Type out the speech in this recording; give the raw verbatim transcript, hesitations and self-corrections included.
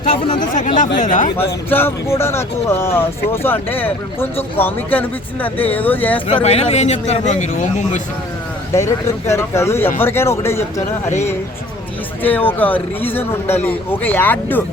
Half second half లేదా? First half కూడా నాకు సోసో అంటే కొంచెం కామిక్ అనిపించింది అంతే, ఏదో చేస్తారు. ఫైనల్ ఏం చెప్తారు బ్రో మీరు ఓం భీమ్ బుష్? డైరెక్టర్ గారికి కాదు, ఎవరికైనా ఒకటే చెప్తాను, అరే తీస్తే ఒక రీజన్ ఉండాలి, ఒక యాడ్.